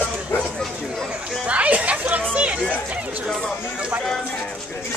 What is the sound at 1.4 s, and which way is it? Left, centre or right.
Speech, right.